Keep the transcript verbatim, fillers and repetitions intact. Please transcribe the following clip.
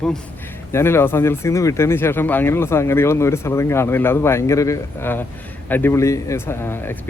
അപ്പം ഞാൻ ലോസ് ആഞ്ചൽസിൽ നിന്ന് വിട്ടതിന് ശേഷം അങ്ങനെയുള്ള സംഗതികളൊന്നും ഒരു സ്ഥലത്തും കാണുന്നില്ല. അത് ഭയങ്കര ഒരു ആ, അടിപൊളി എക്സ്പീരിയൻസ്.